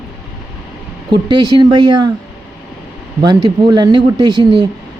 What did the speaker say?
కుట్టేసింది భయ్యా, బంతి పూలన్నీ కుట్టేసింది.